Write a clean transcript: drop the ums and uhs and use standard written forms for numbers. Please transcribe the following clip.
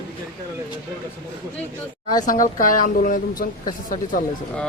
काय सांगाल, काय आंदोलन आहे तुमचं, कशासाठी चाललंय सर?